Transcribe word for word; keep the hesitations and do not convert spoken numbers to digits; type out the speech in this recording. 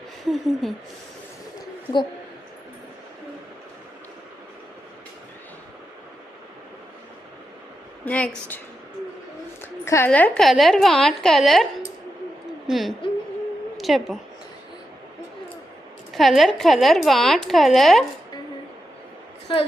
Go. Next colour colour what colour? చెప్పు. Colour colour what colour?